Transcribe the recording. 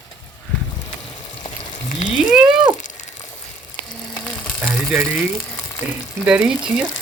Daddy, daddy, daddy, chia.